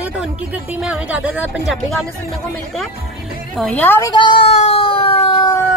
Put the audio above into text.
तो उनकी गड्डी में हमें ज्यादा से ज्यादा पंजाबी गाने सुनने को मिलते हैं। तो here we go.